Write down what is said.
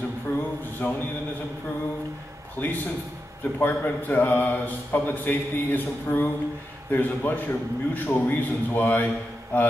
Improved, zoning is improved, police department, public safety is improved. There's a bunch of mutual reasons why.